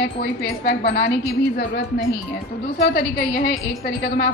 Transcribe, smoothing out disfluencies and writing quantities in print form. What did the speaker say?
कोई face pack बनाने की भी ज़रूरत नहीं है। तो दूसरा तरीका यह है, एक तरीका तो मैं।